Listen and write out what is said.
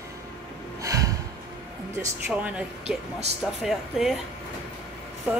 I'm just trying to get my stuff out there.